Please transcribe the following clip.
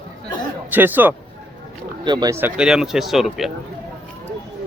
600. Okay ભાઈ, સક્કરિયાનું 600 રૂપિયા.